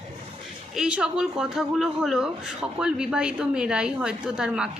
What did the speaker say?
এই সকল কথাগুলো হলো সকল বিবাহিত মেয়েরাই হয়তো তার মাকে।